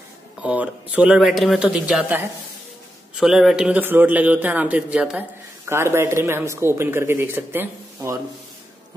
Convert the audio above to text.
और solar battery में तो दिख जाता है, सोलर बैटरी में तो फ्लोट लगे होते हैं, आराम से दिख जाता है। कार बैटरी में हम इसको ओपन करके देख सकते हैं और।